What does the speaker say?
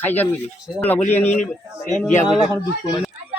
খাই যাবি। বলি এনি দিয়া।